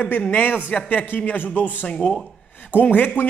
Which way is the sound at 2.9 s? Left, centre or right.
Left.